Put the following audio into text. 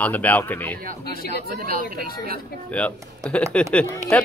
On the balcony. Yep, you should get some balcony. Yep. Yep.